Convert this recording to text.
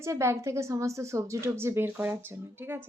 Bag থেকে সমস্ত সবজি টবজি বের করার জন্য, ঠিক আছে।